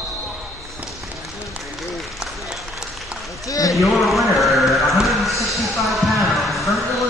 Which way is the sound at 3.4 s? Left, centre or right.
Left.